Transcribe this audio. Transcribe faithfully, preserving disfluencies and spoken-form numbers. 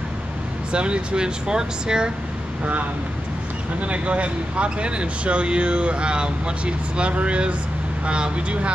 seventy-two inch forks here. Um, I'm gonna go ahead and hop in and show you uh, what each lever is. Uh, we do have